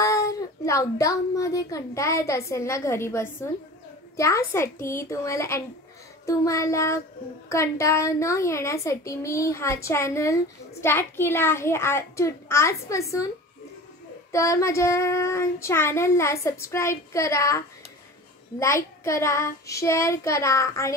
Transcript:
लॉकडाऊनमध्ये कंटाळा येत असेल ना घरी बसून, त्यासाठी तुम्हाला कंटाळा न येण्यासाठी मी हा चॅनल स्टार्ट केला आहे आजपासून. तर माझ्या चॅनलला सबस्क्राईब करा, लाईक करा, शेअर करा आणि.